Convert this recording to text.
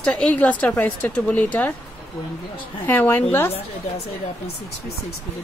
এই গ্লাসটার প্রাইসটা একটু বলি। এটা হ্যাঁ, ওয়াইন গ্লাস। এটা আছে, এটা আপনার 6 পিস, 6 পিস।